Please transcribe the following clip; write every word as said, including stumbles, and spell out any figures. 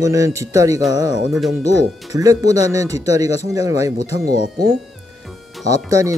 뒷다리가 어느 정도 블랙보다는 뒷다리가 성장을 많이 못한 것 같고, 앞다리.